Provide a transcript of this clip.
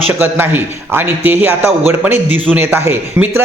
शकत नाही आणि तेही आता उघडपणे दिसून येत आहे. मित्र.